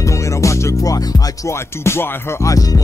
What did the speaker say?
And I watch her cry. I try to dry her eyes. She